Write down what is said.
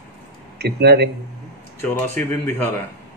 कितना दिन? 84 दिन दिखा रहा है।